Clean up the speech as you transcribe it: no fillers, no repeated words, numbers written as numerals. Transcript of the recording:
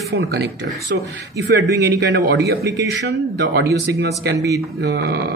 Headphone connector. So if you are doing any kind of audio application, the audio signals can be